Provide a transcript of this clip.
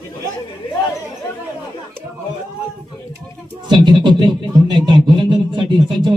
संकेत कोपरे पुन्हा एकदा गोलंदाजीसाठी सज्ज.